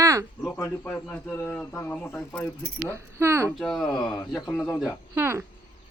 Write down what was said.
लोखंडी पाईप नाही तर चांगला मोठा पाईप हिथनं आमच्या ह्याच्या खालनं जाऊ द्या.